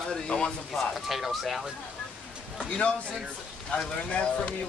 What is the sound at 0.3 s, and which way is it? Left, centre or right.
Speech, centre.